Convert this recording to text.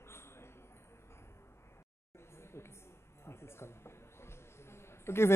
Okay, it's coming. Okay.